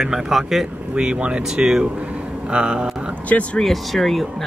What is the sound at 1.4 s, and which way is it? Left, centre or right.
Speech, centre.